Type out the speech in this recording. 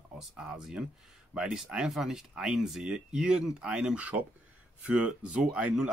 aus Asien, weil ich es einfach nicht einsehe, irgendeinem Shop für so ein